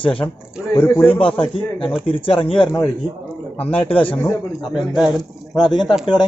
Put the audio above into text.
ശേഷം ഒരു കുളിയും പാസ്സാക്കി ഞങ്ങൾ തിരിച്ചിറങ്ങി വരുന്ന വഴിക്ക് നന്നായിട്ട് വിശന്നു. അപ്പോൾ എന്തായാലും ഇവിടെ അധികം തട്ടുകട.